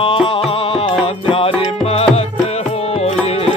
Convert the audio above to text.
न्यारे मत होए।